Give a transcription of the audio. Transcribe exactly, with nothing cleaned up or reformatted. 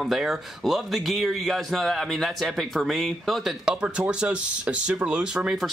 There. Love the gear. You guys know that. I mean, that's epic for me. I feel like the upper torso's super loose for me for